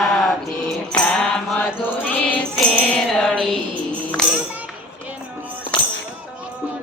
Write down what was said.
બેઠા મધુરી શેરડી રે.